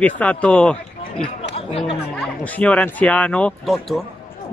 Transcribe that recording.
Stato un signore anziano. Dotto?